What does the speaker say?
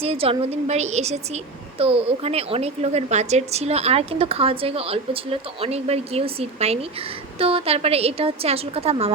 যে জন্মদিন বাড়ি এসেছি, তো ওখানে অনেক লোকের বাজেট ছিল আর কিন্তু খাওয়ার জায়গা অল্প ছিল, তো অনেকবার গিয়েও সিট পাইনি। তো তারপরে এটা হচ্ছে আসল কথা, মামা।